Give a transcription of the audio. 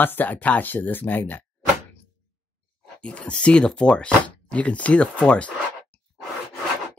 Wants to attach to this magnet. You can see the force. You can see the force.